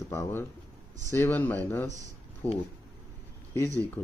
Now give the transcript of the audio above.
Power 7 minus 4 is equal.